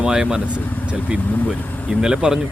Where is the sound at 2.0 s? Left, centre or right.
Centre.